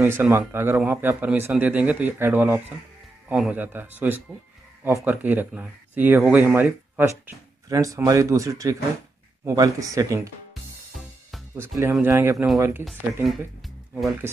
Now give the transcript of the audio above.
Permission मांगता है। अगर वहाँ पे आप परमिशन दे देंगे तो ये ऐड वाला ऑप्शन ऑन हो जाता है। सो इसको ऑफ करके ही रखना है। तो ये हो गई हमारी फर्स्ट। फ्रेंड्स, हमारी दूसरी ट्रिक है मोबाइल की सेटिंग की। उसके लिए हम जाएंगे अपने मोबाइल की सेटिंग पे। मोबाइल की।